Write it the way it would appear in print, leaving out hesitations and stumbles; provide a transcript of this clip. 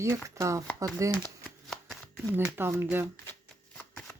Об'єкта впаде не там, де.